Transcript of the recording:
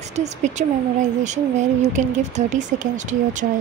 Next is picture memorization, where you can give 30 seconds to your child.